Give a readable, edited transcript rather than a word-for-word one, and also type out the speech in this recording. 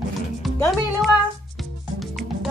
Gami liwa.